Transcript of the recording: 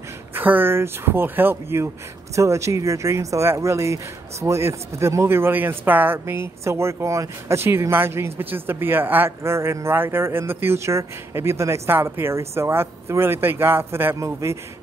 Courage will help you to achieve your dreams. So that really, the movie really inspired me to work on achieving my dreams, which is to be an actor and writer in the future and be the next Tyler Perry. So I really thank God for that movie.